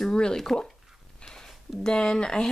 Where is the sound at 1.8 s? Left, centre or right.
Centre.